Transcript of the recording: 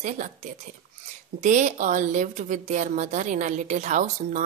लगते थे। They all lived with their mother in a little house.